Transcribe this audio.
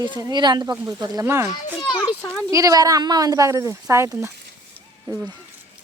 இரு, அந்த பக்கம் போய் பார்க்கலாமா? இரு, வேற அம்மா வந்து பார்க்குறது சாயத்தம் தான். இது.